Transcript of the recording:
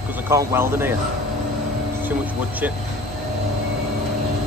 Because I can't weld in here. It's too much wood chip.